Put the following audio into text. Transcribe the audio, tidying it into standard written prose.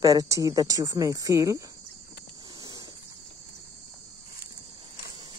Prosperity that you may feel.